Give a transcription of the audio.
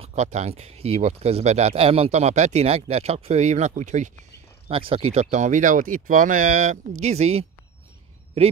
Katánk hívott közbe, de hát elmondtam a Petinek, de csak fölhívnak, úgyhogy megszakítottam a videót. Itt van Gizi.